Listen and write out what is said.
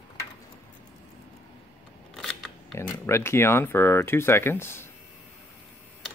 And red key on for 2 seconds.